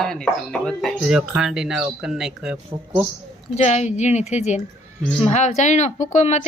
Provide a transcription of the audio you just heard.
ને તમને બતાવી. જો ખાંડીને આવો કરી નાખ્યો ભૂકો. જો આવી ઝીણી થઈ જાય ને. હાવ ઝીણો ભૂકોમાં.